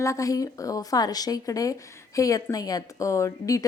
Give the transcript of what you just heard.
काही फारसे इकडे हे येत नाही आहेत. डिटेल्स.